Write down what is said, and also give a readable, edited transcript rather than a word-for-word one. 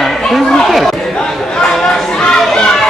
Who's this?